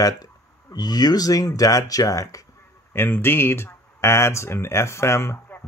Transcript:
That using that jack indeed adds an FM